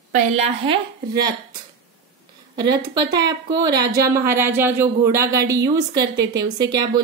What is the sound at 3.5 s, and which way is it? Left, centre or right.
Speech, right.